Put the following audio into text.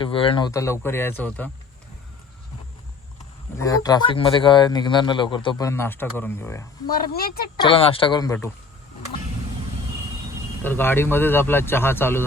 वेळ नव्हता, लवकर यायचं होतं. या ट्रॅफिकमध्ये काय निघणार ना लवकर, तोपर्यंत नाश्ता करून घेऊया. मरण्याचं. चला, नाश्ता करून भेटू. तर गाडीमध्येच आपला चहा चालू.